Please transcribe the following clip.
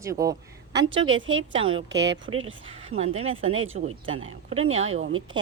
가지고 안쪽에 새 잎장을 이렇게 뿌리를 싹 만들면서 내주고 있잖아요. 그러면 요 밑에.